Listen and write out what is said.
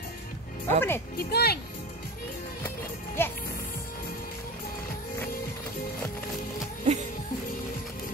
Open it. Keep going. Yes.